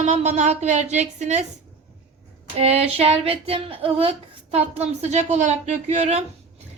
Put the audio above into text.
Zaman bana hak vereceksiniz. Şerbetim ılık, tatlım sıcak olarak döküyorum.